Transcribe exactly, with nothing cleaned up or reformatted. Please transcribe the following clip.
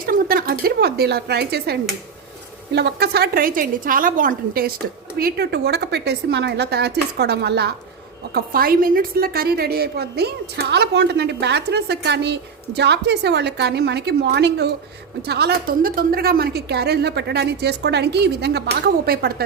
మొత్తం అదిరిపోద్ది. ఇలా ట్రై చేసేయండి. ఇలా ఒక్కసారి ట్రై చేయండి, చాలా బాగుంటుంది టేస్ట్. బీట్రూట్ ఉడకపెట్టేసి మనం ఇలా తయారు చేసుకోవడం వల్ల ఒక ఫైవ్ మినిట్స్లో కర్రీ రెడీ అయిపోద్ది. చాలా బాగుంటుందండి. బ్యాచిలర్స్కి కానీ జాబ్ చేసే వాళ్ళకి కానీ మనకి మార్నింగ్ చాలా తొందర తొందరగా మనకి క్యారేజ్లో పెట్టడానికి, చేసుకోవడానికి ఈ విధంగా బాగా ఉపయోగపడుతుంది.